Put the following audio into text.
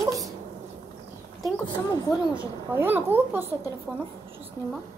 Тенков само горе може да па. Јона, колку посто е телефонов што снима?